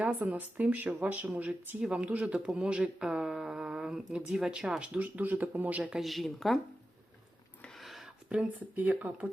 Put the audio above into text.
Зв'язано з тим, що в вашому житті вам дуже допоможе діва чаш, дуже, дуже допоможе якась жінка. В принципі, по